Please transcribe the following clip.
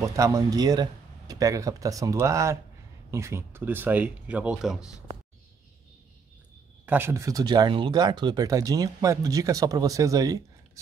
Botar a mangueira que pega a captação do ar, enfim, tudo isso aí, já voltamos. Caixa do filtro de ar no lugar, tudo apertadinho, mas dica só pra vocês aí.